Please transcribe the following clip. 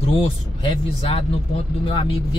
Grosso, revisado no ponto do meu amigo.